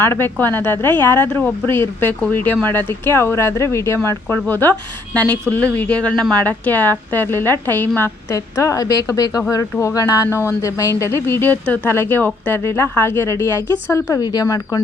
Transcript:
ಮಾಡಬೇಕು ಅನ್ನೋದಾದರೆ ಯಾರಾದರೂ ಒಬ್ಬರು ಇರಬೇಕು ವೀಡಿಯೋ ಮಾಡೋದಕ್ಕೆ, ಅವರಾದರೆ ವೀಡಿಯೋ ಮಾಡ್ಕೊಳ್ಬೋದು. ನನಗೆ ಫುಲ್ಲು ವೀಡಿಯೋಗಳನ್ನ ಮಾಡೋಕ್ಕೆ ಆಗ್ತಾ ಇರಲಿಲ್ಲ, ಟೈಮ್ ಆಗ್ತಾಯಿತ್ತು. ಬೇಗ ಬೇಗ ಹೊರಟು ಹೋಗೋಣ ಅನ್ನೋ ಒಂದು ಮೈಂಡಲ್ಲಿ ವೀಡಿಯೋ ತಲೆಗೆ ಹೋಗ್ತಾ ಇರಲಿಲ್ಲ. ಹಾಗೆ ರೆಡಿಯಾಗಿ ಸ್ವಲ್ಪ ವೀಡಿಯೋ ಮಾಡ್ಕೊಂಡು.